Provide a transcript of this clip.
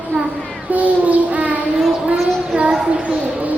ค่ะที่มีอายุไม่เกิน14 ปี